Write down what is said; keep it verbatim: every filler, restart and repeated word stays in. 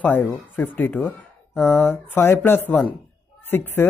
Five fifty two five plus one six.